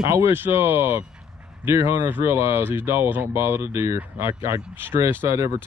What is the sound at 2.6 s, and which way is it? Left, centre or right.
Speech, right.